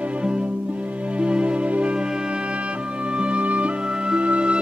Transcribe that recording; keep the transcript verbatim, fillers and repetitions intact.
(no speech)